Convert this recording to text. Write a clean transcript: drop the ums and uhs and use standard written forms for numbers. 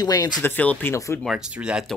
Way into the Filipino food marts through that door.